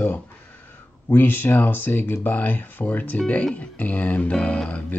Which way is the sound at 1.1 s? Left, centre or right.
Left.